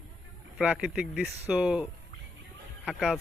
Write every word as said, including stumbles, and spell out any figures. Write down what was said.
প্রাকৃতিক দৃশ্য আঁকা।